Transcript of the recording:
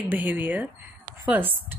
Behavior. First.